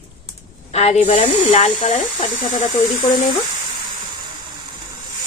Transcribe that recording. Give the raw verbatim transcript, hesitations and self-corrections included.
আর এবার আমি লাল কালারের পাটিসাপটাটা তৈরি করে নেব।